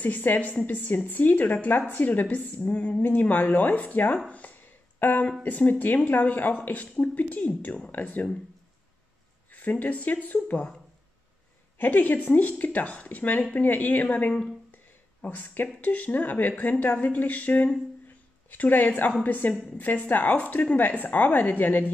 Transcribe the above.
Sich selbst ein bisschen zieht oder glatt zieht oder bis minimal läuft, ja, ist mit dem, glaube ich, auch echt gut bedient. Du. Also, ich finde es jetzt super. Hätte ich jetzt nicht gedacht. Ich meine, ich bin ja eh immer ein wenig auch skeptisch, ne? Aber ihr könnt da wirklich schön, ich tue da jetzt auch ein bisschen fester aufdrücken, weil es arbeitet ja nicht.